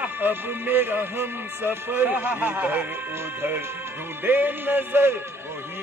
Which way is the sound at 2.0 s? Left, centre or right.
Right.